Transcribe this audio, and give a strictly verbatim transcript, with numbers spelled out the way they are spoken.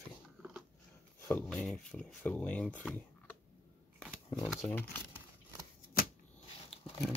Philamphy, Philamphy. You know what I'm saying?